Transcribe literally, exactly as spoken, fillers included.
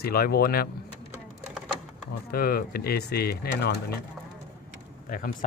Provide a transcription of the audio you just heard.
สี่ร้อย โวลต์นะครับ มอเตอร์เป็น เอ ซี แน่นอนตัวนี้ แต่คำสั่ง